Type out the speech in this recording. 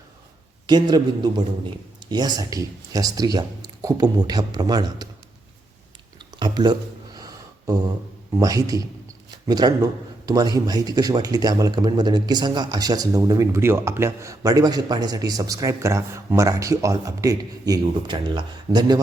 केंद्रबिंदू बनवणे यासाठी ह्या स्त्रिया खूप मोठ्या प्रमाणात आपलं माहिती. मित्रांनो, तुम्हाला ही माहिती कशी वाटली ते आम्हाला कमेंटमध्ये नक्की सांगा. अशाच नवनवीन व्हिडिओ आपल्या मराठी भाषेत पाहण्यासाठी सबस्क्राईब करा मराठी ऑल अपडेट या यूट्यूब चॅनलला. धन्यवाद.